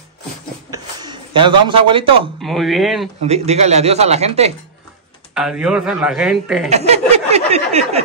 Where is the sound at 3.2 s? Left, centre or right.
Right.